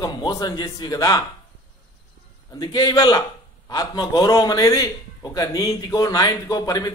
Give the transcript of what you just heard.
మోసం చేసివి కదా. అందుకే ఇవాళ ఆత్మ గౌరవం అనేది ఒక నీ ఇంటికో నా ఇంటికో పరిమితం.